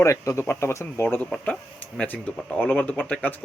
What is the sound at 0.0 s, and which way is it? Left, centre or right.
Speech, left.